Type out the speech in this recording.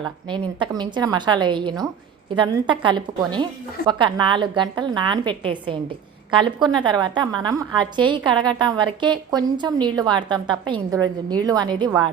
నేను ఇంతకు మించిన మసాలా వేయను. ఇదంతా కలుపుకొని ఒక 4 గంటలు నానబెట్టేసేయండి. కలుపుకున్న తర్వాత మనం ఆ చేయి కడగటం వరకే కొంచెం నీళ్లు వాడతాం తప్ప ఇందులో నీళ్లు అనేది.